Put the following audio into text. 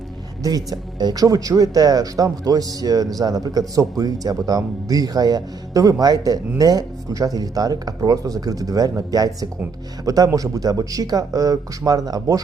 Дивіться, якщо ви чуєте, що там хтось, не знаю, наприклад, сопить або там дихає, то ви маєте не включати ліхтарик, а просто закрити двері на 5 секунд. Бо там може бути або Чіка кошмарна, або ж